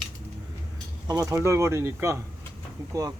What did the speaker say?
아마 덜덜거리니까 묶어.